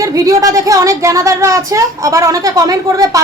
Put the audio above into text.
ভিডিওটা দেখে অনেক জ্ঞানাদাররা আছে, আবার অনেকে কমেন্ট করবে।